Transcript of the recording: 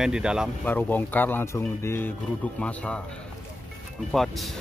Di dalam baru bongkar langsung digeruduk massa. Empat.